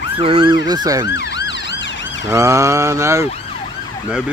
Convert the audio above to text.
Through this end. Ah, no. Nobody.